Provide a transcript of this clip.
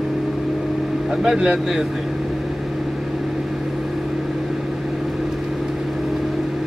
Hát meg lehet nézni.